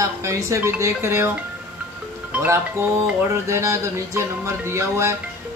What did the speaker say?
आप कहीं से भी देख रहे हो और आपको ऑर्डर देना है तो नीचे नंबर दिया हुआ है।